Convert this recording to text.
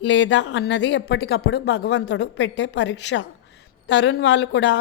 లేదా అన్నది ఎప్పటికప్పుడు భగవంతుడు పెట్టే పరీక్ష. తరుణ్ వాళ్ళు కూడా.